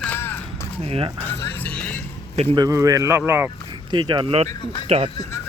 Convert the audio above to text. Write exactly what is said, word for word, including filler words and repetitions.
นี่ฮะ เป็นบริเวณรอบๆที่จอดรถจอด